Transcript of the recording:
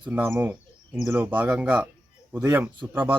ఇందులో భాగంగా ఉదయం సుప్రభాత.